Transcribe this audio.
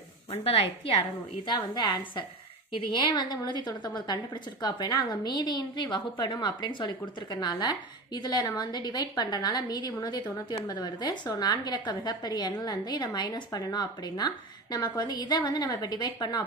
9600. இதான் வந்து ஆன்சர். இது ஏன் வந்து 399 கண்டுபிடிச்சிருக்கோம் அப்படின்னா, அங்கே மீதியின்றி வகுப்படும் அப்படின்னு சொல்லி கொடுத்துருக்கனால இதில் நம்ம வந்து டிவைட் பண்ணுறனால மீதி 399 வருது. ஸோ நான்கிலக்க மிகப்பெரிய எண்ணிலேருந்து இதை மைனஸ் பண்ணணும் அப்படின்னா நமக்கு வந்து இதை வந்து நம்ம இப்போ டிவைட் பண்ணோம்.